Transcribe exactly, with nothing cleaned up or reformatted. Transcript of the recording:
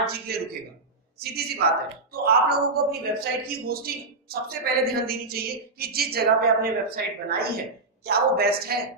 जी के लिए रुकेगा। सीधी सी बात है। तो आप लोगों को अपनी वेबसाइट की होस्टिंग सबसे पहले ध्यान देनी चाहिए कि जिस जगह पे आपने वेबसाइट बनाई है क्या वो बेस्ट है।